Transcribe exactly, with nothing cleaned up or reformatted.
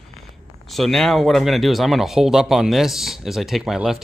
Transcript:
So now what I'm gonna do is I'm gonna hold up on this as I take my left